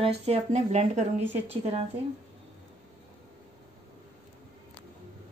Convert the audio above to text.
Brush से अपने blend करूँगी इसे अच्छी तरह से।